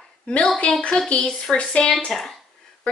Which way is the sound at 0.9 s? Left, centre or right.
Left.